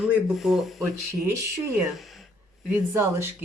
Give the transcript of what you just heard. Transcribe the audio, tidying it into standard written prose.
Глибоко очищує від залишків.